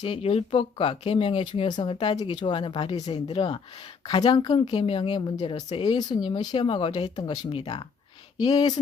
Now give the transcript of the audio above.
율법과 계명의 중요성을 따지기 좋아하는 바리새인들은 가장 큰 계명의 문제로서 예수님을 시험하고자 했던 것입니다.